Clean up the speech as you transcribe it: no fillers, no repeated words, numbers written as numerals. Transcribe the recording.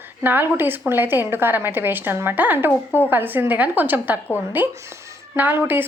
4 tea స్పూన్లు అయితే ఎండు కారం అయితే వేసిన అనమాట. అంటే ఉప్పు కలిసింది కానీ కొంచెం తక్కువ ఉంది. 4 టీ